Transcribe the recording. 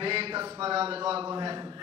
बेकस मरा में दुआ गो हैं।